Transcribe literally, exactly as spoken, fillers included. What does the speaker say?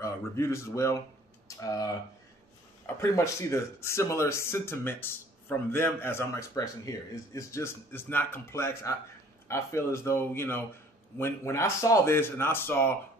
Uh, review this as well. Uh, I pretty much see the similar sentiments from them as I'm expressing here. It's, it's just, it's not complex. I, I feel as though, you know, when, when I saw this and I saw